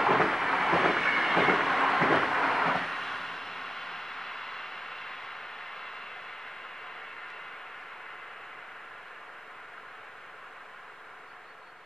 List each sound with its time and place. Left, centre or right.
0.0 s train: centre